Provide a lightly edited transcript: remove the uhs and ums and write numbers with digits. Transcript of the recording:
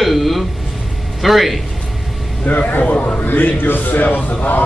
2, 3. Therefore, rid yourselves of all.